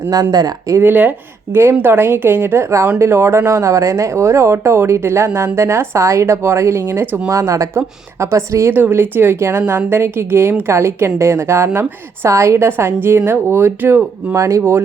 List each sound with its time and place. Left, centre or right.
0.1 s speech: right
0.8 s a woman's voice: right
7.3 s a woman's voice: right
8.7 s a woman's voice: right
14.3 s a woman's voice: right